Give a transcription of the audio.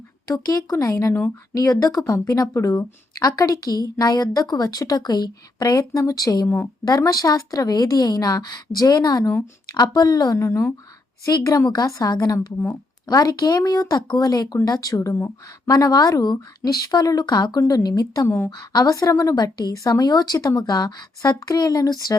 తుకీకునైనను నీ యొద్దకు పంపినప్పుడు అక్కడికి నా యొద్దకు వచ్చుటకై ప్రయత్నము చేయుము. ధర్మశాస్త్ర వేది అయిన జేనాను అపొల్లోనును శీఘ్రముగా సాగనంపుము. వారికేమీయూ తక్కువ లేకుండా చూడుము. మనవారు నిష్ఫలులు కాకుండు నిమిత్తము అవసరమును బట్టి సమయోచితముగా సత్క్రియలను.